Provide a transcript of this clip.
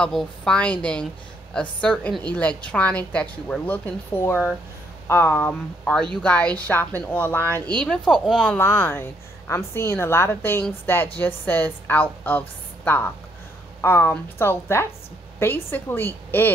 Trouble finding a certain electronic that you were looking for? Are you guys shopping online? Even for online, I'm seeing a lot of things that just says out of stock. So that's basically it.